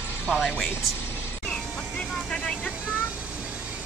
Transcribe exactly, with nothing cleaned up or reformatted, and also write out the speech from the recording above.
while I wait.